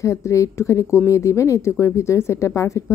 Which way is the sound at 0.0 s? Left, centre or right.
Left.